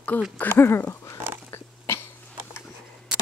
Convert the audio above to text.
Good girl.